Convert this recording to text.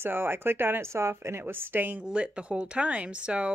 So I clicked on it soft and it was staying lit the whole time. So